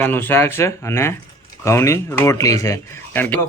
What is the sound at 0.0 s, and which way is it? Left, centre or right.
Speech, centre.